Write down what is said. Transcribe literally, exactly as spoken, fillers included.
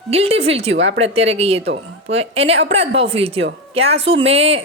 Guilty feel થયું આપણે અત્યારે કહીએ તો એને અપરાધ ભાવ ફીલ થયો કે આ શું મેં.